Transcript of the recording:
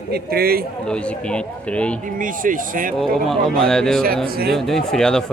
De 3. 2.500, 3. De 1.600. Ô Mané, deu esfriada, foi.